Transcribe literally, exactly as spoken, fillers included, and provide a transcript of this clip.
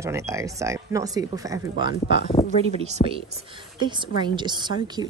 On it though, so not suitable for everyone, but really, really sweet. This range is so cute.